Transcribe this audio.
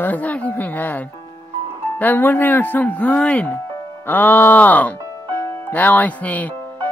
That's actually pretty bad. That Woodpecker is so good! Oh! Now I see.